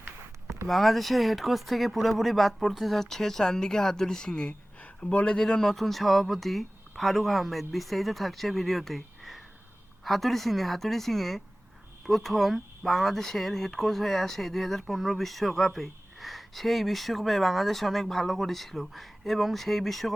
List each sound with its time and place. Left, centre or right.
0.7 s speech: centre; by 5.4 s left
5.4 s speech: centre